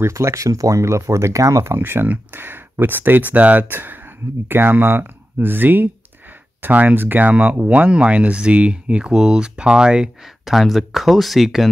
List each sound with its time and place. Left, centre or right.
0.0 s speech: right
1.8 s speech: right; by 10.5 s centre
10.5 s speech: centre